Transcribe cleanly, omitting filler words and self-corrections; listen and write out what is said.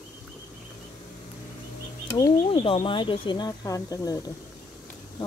โอ้ยหน่อไม้ดูสิน่าทานจังเลยดู